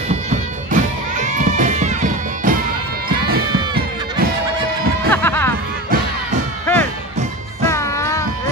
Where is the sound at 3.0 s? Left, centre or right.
Right.